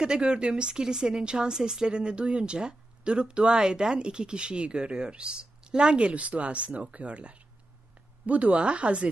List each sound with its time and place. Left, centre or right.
0.0 s a woman's voice: right